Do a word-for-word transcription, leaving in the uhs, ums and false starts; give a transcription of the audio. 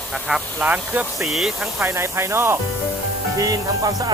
นะครับ ล้างเคลือบสีทั้งภายในภายนอก clean ทำความสะอาด